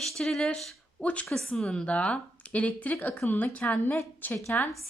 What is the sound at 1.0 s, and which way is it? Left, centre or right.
Speech, left.